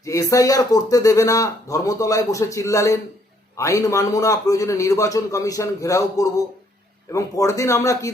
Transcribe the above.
যে এসআইআর করতে দেবে না, ধর্মতলায় বসে চিল্লালেন, আইন মানব না, প্রয়োজনে নির্বাচন কমিশন ঘেরাও করব। এবং পরদিন আমরা কি